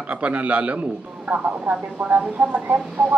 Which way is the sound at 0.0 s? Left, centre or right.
Right.